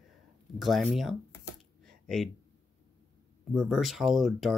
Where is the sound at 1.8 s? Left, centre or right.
Centre.